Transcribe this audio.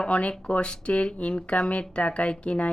অনেক কষ্টের ইনকামের টাকায় কিনা।